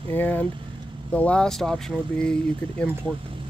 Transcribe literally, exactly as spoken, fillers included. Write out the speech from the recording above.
And the last option would be you could import them.